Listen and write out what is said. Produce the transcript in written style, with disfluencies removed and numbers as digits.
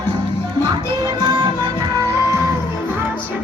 মাটির মমতায় ভাসে।